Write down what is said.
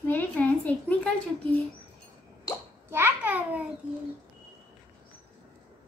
मेरी फ्रेंड्स एक निकल चुकी है। क्या कर रही थी?